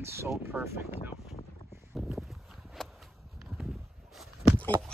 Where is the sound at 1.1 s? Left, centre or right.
Centre.